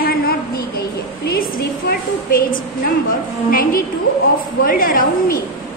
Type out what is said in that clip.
यहाँ नोट दी गई है। Please refer to page number 92 of World Around Me.